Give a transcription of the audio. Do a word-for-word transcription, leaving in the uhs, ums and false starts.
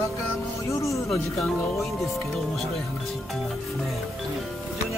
なんかあの夜の時間が多いんですけど、面白い話っていうのはですね、非常に。